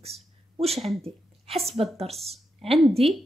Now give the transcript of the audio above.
وش عندي حسب الدرس؟ عندي.